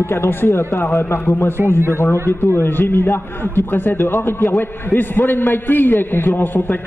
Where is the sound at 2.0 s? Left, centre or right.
Left.